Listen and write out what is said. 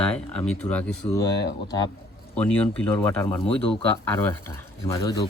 আমি তোরা কিছু ওটা অনিয়ন পিলর ওয়াটার মারমু। ওই দৌকা আরও একটা এর মাঝে ওই।